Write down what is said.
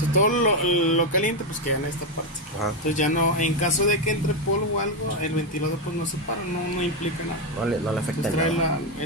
Todo lo caliente pues queda en esta parte. Ajá. Entonces ya no, en caso de que entre polvo o algo, el ventilador pues no se para, no implica nada. No le afecta nada.